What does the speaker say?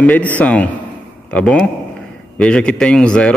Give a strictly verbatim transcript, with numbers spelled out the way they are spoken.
Medição, tá bom? Veja que tem um zero.